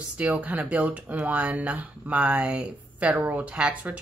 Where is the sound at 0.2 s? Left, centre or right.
Right.